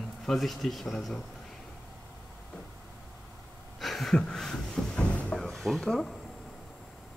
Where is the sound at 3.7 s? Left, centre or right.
Centre.